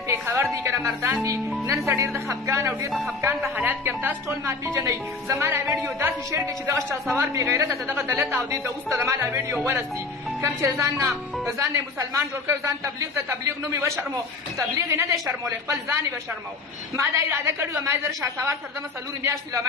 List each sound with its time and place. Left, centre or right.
0.1 s music: right
1.7 s a man's voice: right
2.9 s speech: centre
3.2 s a man's voice: right
10.4 s a man's voice: right